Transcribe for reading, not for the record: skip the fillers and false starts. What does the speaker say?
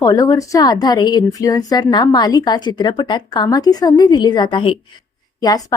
फॉलोअर्सच्या आधारे इन्फ्लुएन्सरना मालिका, चित्रपटात कामाची संधी दिली जात आहे. याच.